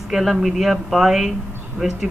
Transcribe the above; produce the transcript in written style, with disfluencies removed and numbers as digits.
Scala media by.